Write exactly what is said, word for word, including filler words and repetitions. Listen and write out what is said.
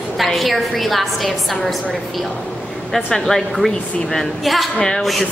That Right. carefree last day of summer sort of feel. That's fun, like Greece even. Yeah. Yeah, which is